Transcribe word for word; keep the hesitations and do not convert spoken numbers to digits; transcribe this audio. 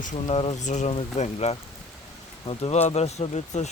Na rozżarzonych węglach. No to wyobraź sobie coś.